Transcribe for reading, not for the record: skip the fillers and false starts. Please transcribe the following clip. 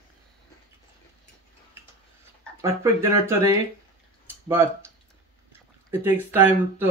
A quick dinner today, but it takes time to